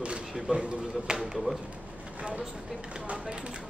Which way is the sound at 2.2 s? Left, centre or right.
Right.